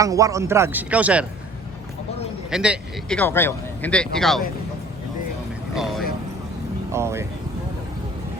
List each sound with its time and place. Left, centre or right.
0.0 s speech: centre
2.5 s a man's voice: centre
5.7 s vehicle: centre
6.9 s speech: centre